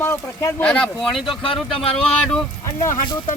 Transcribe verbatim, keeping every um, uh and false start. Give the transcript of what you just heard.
મારો પ્રખ્યાત બોર ના ના, પોણી તો ખરું તમારું હાડું. અને હાડું.